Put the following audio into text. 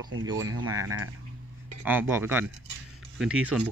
คงโยนเข้ามานะฮะ อ๋อบอกไปก่อน พื้นที่ส่วนบุค